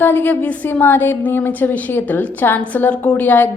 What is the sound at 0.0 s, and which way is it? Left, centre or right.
A woman's voice, left.